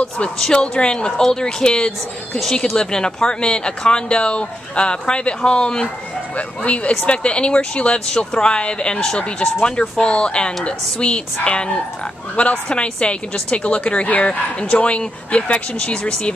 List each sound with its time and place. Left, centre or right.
0.4 s speech: left
6.3 s speech: left